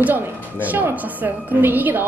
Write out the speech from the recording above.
오전에 시험을 봤어요. 근데 이게